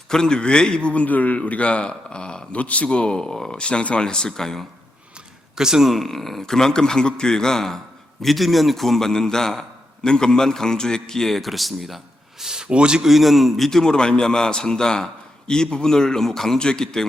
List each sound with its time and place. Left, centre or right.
0.1 s speech: centre
1.0 s speech: left
2.6 s speech: left; by 4.6 s centre
5.5 s speech: centre
5.9 s a man's voice: centre
8.2 s a man's voice: centre
12.4 s a man's voice: centre
13.1 s a man's voice: centre
13.7 s a man's voice: centre